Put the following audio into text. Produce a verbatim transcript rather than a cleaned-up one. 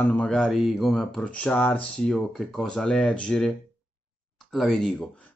Magari come approcciarsi o che cosa leggere. La vi dico.